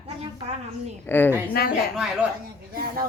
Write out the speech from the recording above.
ยังปลาหำนี่ เออ นั่นแหละ น้อยรถ เรา